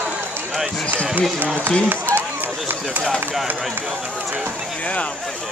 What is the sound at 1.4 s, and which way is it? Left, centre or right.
Speech, right.